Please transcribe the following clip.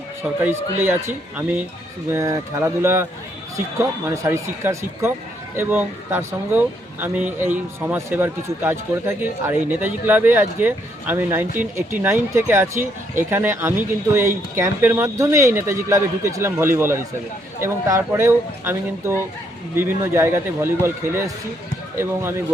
সরকারি স্কুলেই আছি। আমি খেলাধুলা শিক্ষক, মানে শারীরিক শিক্ষার শিক্ষক, এবং তার সঙ্গেও আমি এই সমাজসেবার কিছু কাজ করে থাকি। আর এই নেতাজি ক্লাবে আজকে আমি 1989 থেকে আছি। এখানে আমি কিন্তু এই ক্যাম্পের মাধ্যমে এই নেতাজি ক্লাবে ঢুকেছিলাম ভলিবলার হিসেবে, এবং তারপরেও আমি কিন্তু বিভিন্ন জায়গাতে ভলিবল খেলে এসেছি এবং আমি।